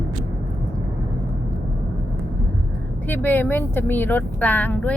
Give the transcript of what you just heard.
ที่เบรเมนจะมีรถรางด้วย